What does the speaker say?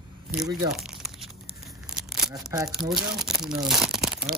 Here we go. Last pack's mojo. Who knows? Oh.